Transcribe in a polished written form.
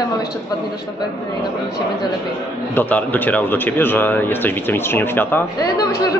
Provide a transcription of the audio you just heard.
Mam jeszcze 2 dni do sztafety i na pewno dzisiaj będzie lepiej. Dociera już do ciebie, że jesteś wicemistrzynią świata? No myślę, że